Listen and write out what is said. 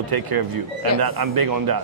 Take care of you. And that I'm big on that.